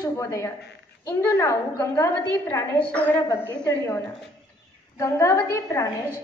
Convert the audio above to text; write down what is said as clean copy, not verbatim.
ಶುಭೋದಯ. ಇಂದು ನಾವು ಗಂಗಾವತಿ ಪ್ರಾಣೇಶ್ರವರ ಬಗ್ಗೆ ತಿಳಿಯೋಣ. ಗಂಗಾವತಿ ಪ್ರಾಣೇಶ್.